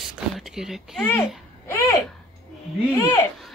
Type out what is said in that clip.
काट के रखे हैं।